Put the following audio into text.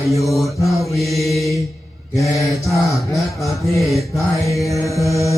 โยชน์ทวี แก่ชาติและประเทศไทยเอ่